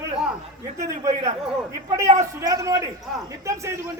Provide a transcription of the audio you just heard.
யுத்தத்துக்கு போகிறார். இப்படியா சுவேதனோடு யுத்தம் செய்து கொண்டு.